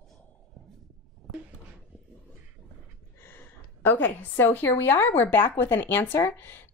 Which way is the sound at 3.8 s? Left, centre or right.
Left.